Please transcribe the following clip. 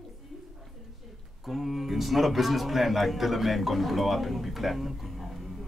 It's not a business plan like Dillaman gonna blow up and be platinum.